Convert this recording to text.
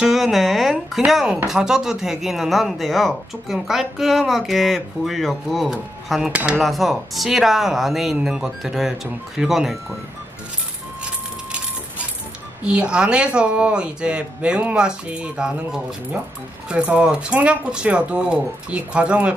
고추는 그냥 다져도 되기는 한데요. 조금 깔끔하게 보이려고 반 갈라서 씨랑 안에 있는 것들을 좀 긁어낼 거예요. 이 안에서 이제 매운맛이 나는 거거든요. 그래서 청양고추여도 이 과정을